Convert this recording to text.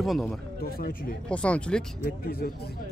Telefon nomer 93lik 93lik 732.